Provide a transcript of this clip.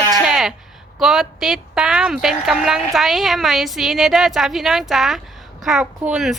แชร์ กดติดตามเป็นกำลังใจให้ใหม่สีเนเดอร์จ้าพี่น้องจ้าขอบคุณ